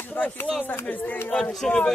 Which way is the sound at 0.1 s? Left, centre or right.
Left.